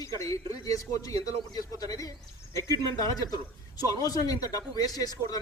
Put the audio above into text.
ఇక్కడ డ్రిల్ చేసుకోవచ్చు, ఎంత లోపల చేసుకోవచ్చు అనేది ఎక్విప్మెంట్ ద్వారా చెప్తారు. సో అనవసరంగా ఇంత డబ్బు వేస్ట్ చేసుకోకూడదు.